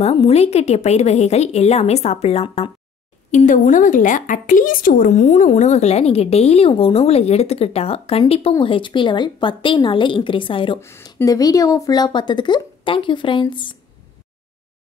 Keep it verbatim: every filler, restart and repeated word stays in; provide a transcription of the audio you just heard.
முளைக்கட்டிய பயிர் வகைகள் எல்லாமே சாப்பிட்லாம். இந்த உணவுகளை அட்லீஸ்ட் ஒரு மூணு உணவுகளை நீங்கள் டெய்லி உங்கள் உணவில் எடுத்துக்கிட்டால் கண்டிப்பாக உங்கள் ஹெச்பி லெவல் பத்தே நாளில் இன்க்ரீஸ் ஆயிரும். இந்த வீடியோவை ஃபுல்லாக பார்த்ததுக்கு thank you friends.